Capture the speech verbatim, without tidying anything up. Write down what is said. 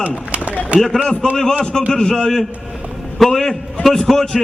Якраз коли важко в державі, коли хтось хоче.